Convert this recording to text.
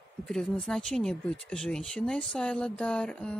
Предназначение быть женщиной Сайла Дар.